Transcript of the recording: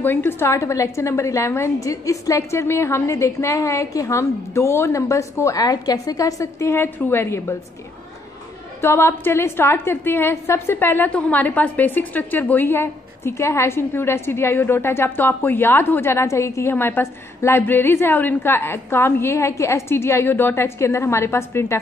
Going to start our lecture number 11। इस lecture में हमने देखना है कि हम दो नंबर्स को ऐड कैसे कर सकते हैं थ्रू वेरिएबल्स के। तो अब आप चले स्टार्ट करते हैं। सबसे पहला तो हमारे पास बेसिक स्ट्रक्चर वही है, ठीक है, #include stdio.h। अब तो आपको याद हो जाना चाहिए कि ये हमारे पास लाइब्रेरीज है और इनका काम ये है कि stdio.h के अंदर हमारे पास printf।